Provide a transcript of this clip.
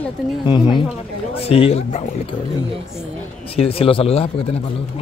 Lo tenía encima y solo le quedó. Sí, el bravo le quedó bien. Sí, si lo saludas porque tiene valor.